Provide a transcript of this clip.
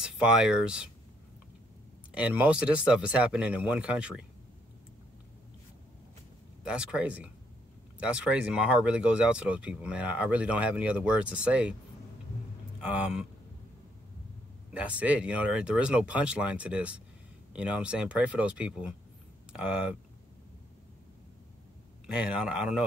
Fires. And most of this stuff is happening in one country. That's crazy. That's crazy. My heart really goes out to those people, man. I really don't have any other words to say. That's it. You know, there is no punchline to this. You know what I'm saying? Pray for those people. Man, I don't know.